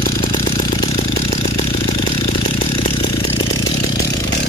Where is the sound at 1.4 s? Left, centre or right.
Left.